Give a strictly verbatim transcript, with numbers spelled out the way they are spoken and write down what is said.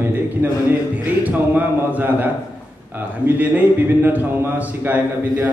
मैले, किनभने धेरै ठाउँमा म जाँदा हामीले नै विभिन्न ठाउँमा सिकाएका विद्यार्थी।